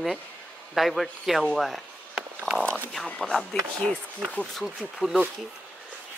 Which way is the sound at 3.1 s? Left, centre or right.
Centre.